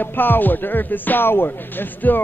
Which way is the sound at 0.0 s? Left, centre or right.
Left.